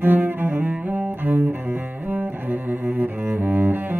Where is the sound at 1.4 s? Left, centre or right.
Right.